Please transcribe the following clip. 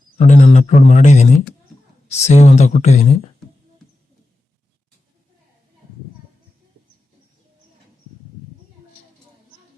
ನೋಡಿ, ನಾನು ಅಪ್ಲೋಡ್ ಮಾಡಿದ್ದೀನಿ, ಸೇವ್ ಅಂತ ಕೊಟ್ಟಿದ್ದೀನಿ.